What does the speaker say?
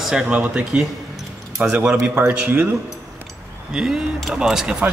Certo, mas vou ter que fazer agora bipartido. E tá bom, isso aqui é fácil.